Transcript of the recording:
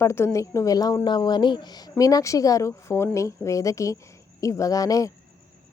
పడుతుంది, నువ్వు ఎలా ఉన్నావు అని మీనాక్షి గారు ఫోన్ని వేదకి ఇవ్వగానే.